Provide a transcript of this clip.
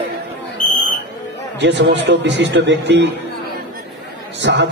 যে সমস্ত বিশিষ্ট ব্যক্তি।